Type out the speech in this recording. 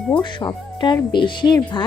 সবটার বেশিরভাগ।